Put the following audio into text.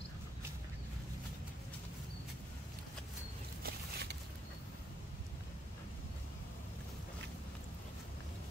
(no speech)